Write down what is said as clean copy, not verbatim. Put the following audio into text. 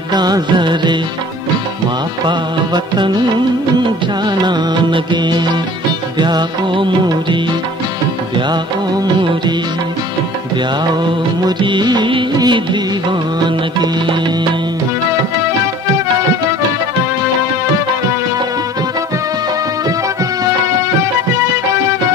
زرے ما پہ وطن جانانگیں۔ بیا او مرید، بیا او مرید، بیا او مرید دیوانگیں۔